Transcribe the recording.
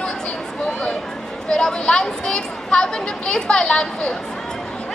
Chain smoker, where our landscapes have been replaced by landfills.